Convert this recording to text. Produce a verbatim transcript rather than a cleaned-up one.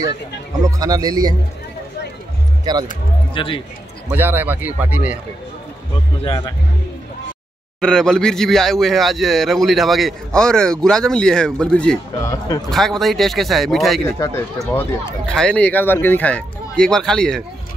हम लोग खाना ले लिए हैं। क्या राज भाई? जी मज़ा आ रहा है बाकी पार्टी में यहाँ पे? बहुत मज़ा आ रहा है। बलबीर जी भी आए हुए हैं आज रंगोली ढाबा के, और गुलाब जामुन लिए हैं बलबीर जी। खा के बताइए टेस्ट कैसा है, मीठा है कि नहीं? अच्छा टेस्ट है, बहुत ही अच्छा। खाए नहीं एक आध बार के नहीं खाए कि एक बार खा लिए हैं?